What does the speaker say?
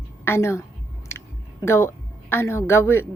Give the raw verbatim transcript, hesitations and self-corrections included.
Ano, gaw, ano, gawi,